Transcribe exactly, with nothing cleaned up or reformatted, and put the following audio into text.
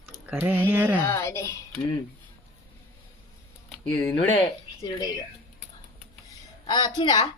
కరే అని యారా? అదే. ఉమ్. ఇది నుడే. తిరుడే ఇక. అది వచ్చిందా?